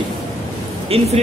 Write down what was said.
Infinity.